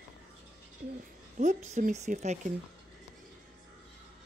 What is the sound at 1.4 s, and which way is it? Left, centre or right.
Speech, right.